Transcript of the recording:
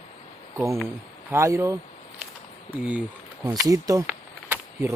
Con Jairo y Juancito y